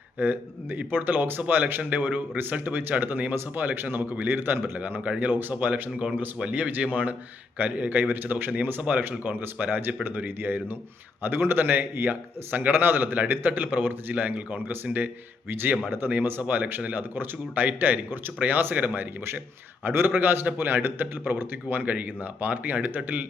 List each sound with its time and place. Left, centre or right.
0.2 s speech: right
8.0 s speech: right
9.0 s speech: right
21.8 s speech: right